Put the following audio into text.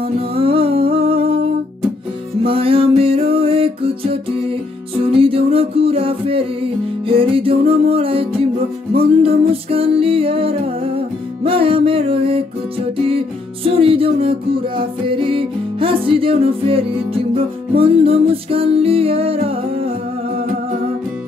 न। माया मेरो एकचोटि सुनिदेऊ न कुरा फेरि, हेरिदेऊ न मलाई तिम्रो मन्द मुस्कान लिएर। माया मेरो एकचोटि सुनिदेऊ न कुरा फेरि, हाँसिदेऊ न फेरि तिम्रो मन्द मुस्कान लिएर।